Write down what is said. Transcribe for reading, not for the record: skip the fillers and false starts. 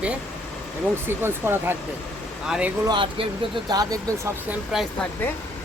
এবং সিকোয়েন্স করা থাকবে। আর এগুলো আজকের ভিডিওতে যা দেখবেন সব সেম প্রাইস থাকবে।